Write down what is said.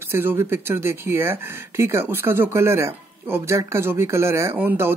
से जो भी पिक्चर देखी है, ठीक है, उसका जो कलर है, ऑब्जेक्ट का जो भी कलर है, ऑन the.